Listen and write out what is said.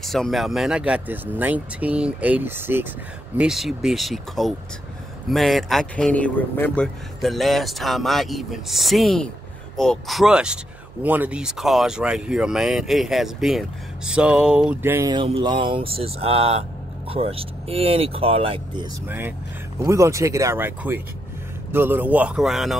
Something out, man. I got this 1986 Mitsubishi Colt. Man, I can't even remember the last time I even seen or crushed one of these cars right here, man. It has been so damn long since I crushed any car like this, man. But we're gonna check it out right quick. Do a little walk around on.